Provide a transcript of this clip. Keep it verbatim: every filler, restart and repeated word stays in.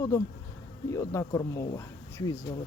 І одна кормова. Хвіст.